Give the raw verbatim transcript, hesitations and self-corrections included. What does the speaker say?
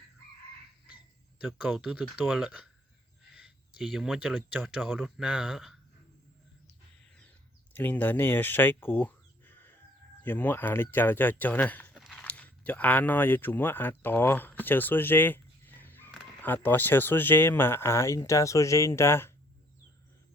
Tôi cầu tứ tứ tua lợ chỉ dùng muốn cho là cho cho họ lúc nào linh đó này say cú giờ mua à lấy chào cho cho nè cho à nó giờ chủ mua à to chờ số dê à to chờ số dê mà à in ra số dê in ra.